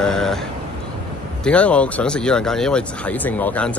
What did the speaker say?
點解我想食呢兩間嘢？因為喺正我間。